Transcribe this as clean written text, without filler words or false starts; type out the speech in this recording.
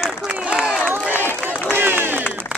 Queen.